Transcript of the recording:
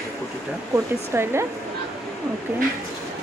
কোটিটা। কোটি স্টাইলে, ওকে।